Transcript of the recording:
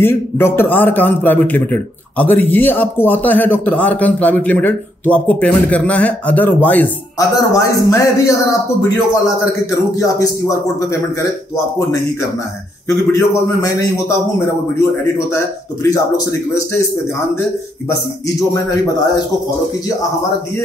ये doctor R Kant private limited, अगर ये आपको आता है doctor R Kant private limited तो आपको पेमेंट करना है। अदरवाइज मैं भी अगर आपको वीडियो कॉल आकर के करूं कि आप इस QR code पे पेमेंट करें तो आपको नहीं करना है, क्योंकि वीडियो कॉल में मैं नहीं होता हूं, मेरा वो वीडियो एडिट होता है। तो प्लीज आप लोग से रिक्वेस्ट है इस पे ध्यान दें कि बस ये जो मैंने अभी बताया इसको फॉलो कीजिए। हमारा दिए।